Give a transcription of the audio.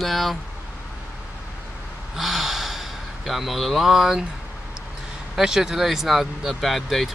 Now. Gotta mow the lawn. Actually, today's not a bad day to